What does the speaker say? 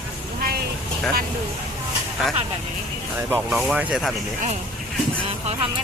ให้มันดู ฮะ ถ่านแบบนี้ อะไรบอกน้องว่าให้ใช้ถ่านแบบนี้ เออเขาทำไม่